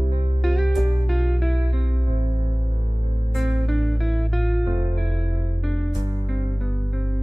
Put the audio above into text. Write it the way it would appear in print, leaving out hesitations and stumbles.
(no speech)